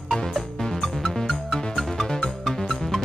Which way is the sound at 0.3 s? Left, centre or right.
Centre.